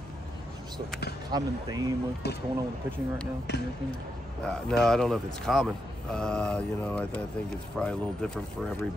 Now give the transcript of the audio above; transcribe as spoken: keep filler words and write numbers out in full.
Just a common theme with what's going on with the pitching right now, in your opinion? Uh, no, I don't know if it's common. Uh, you know, I, th- I think it's probably a little different for every.